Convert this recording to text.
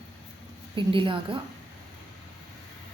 పిండిలాగా.